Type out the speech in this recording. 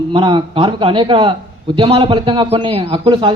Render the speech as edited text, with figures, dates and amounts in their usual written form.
మన కార్మికులు అనేక ఉద్యమాల ఫలితంగా కొన్ని హక్కులు.